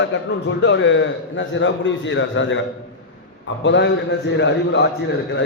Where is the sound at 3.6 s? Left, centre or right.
Left.